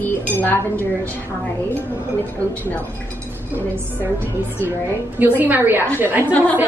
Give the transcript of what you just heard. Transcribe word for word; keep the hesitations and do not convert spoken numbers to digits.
Lavender chai with oat milk. It is so tasty, right? You'll see my reaction. I took a sip.